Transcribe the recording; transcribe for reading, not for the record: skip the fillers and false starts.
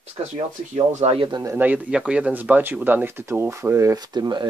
Wskazujących ją jako jeden z bardziej udanych tytułów w tym